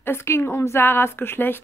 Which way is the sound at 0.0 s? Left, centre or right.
Left.